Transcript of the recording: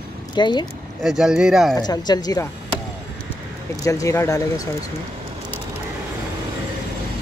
क्या ये? ये जलजीरा है। अच्छा, जलजीरा। एक जलजीरा डालेंगे सर इसमें।